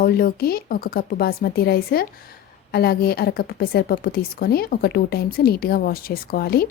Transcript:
బౌల్లోకి ఒక cup basmati rice, అలాగే అరకప్పు పెసరపప్పు తీసుకొని ఒక 2 టైమ్స్ నీట్గా వాష్ చేసుకోవాలి.